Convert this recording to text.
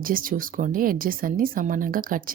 Edges చూసుకోండి, edges అన్నీ సమానంగా కట్.